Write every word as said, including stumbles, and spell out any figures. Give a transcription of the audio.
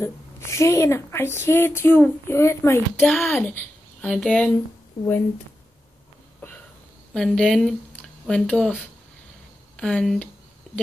Shane, I hate you. You hit my dad. And then went and then went off. And.